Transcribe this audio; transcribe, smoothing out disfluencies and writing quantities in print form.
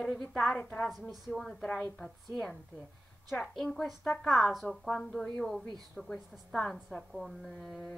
Evitare trasmissione tra i pazienti. Cioè, in questo caso, quando io ho visto questa stanza con